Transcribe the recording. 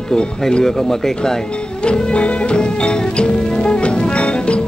ถูกให้เรือเข้ามาใกล้ๆ